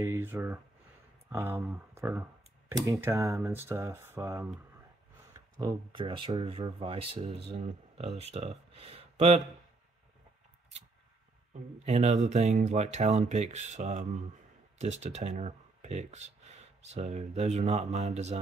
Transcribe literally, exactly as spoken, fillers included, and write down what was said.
Or um, for picking time and stuff, um, little dressers or vices and other stuff, but and other things like talon picks, um, disc detainer picks. So those are not my design.